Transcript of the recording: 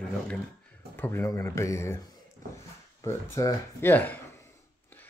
Probably not going to be here. But yeah.